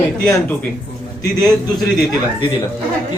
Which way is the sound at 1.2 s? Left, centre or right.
Left.